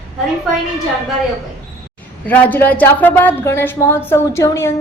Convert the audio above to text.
હરીફાઈની જાણકારી અપાઈ. રાજુલા જાફરાબાદ ગણેશ મહોત્સવ ઉજવણી.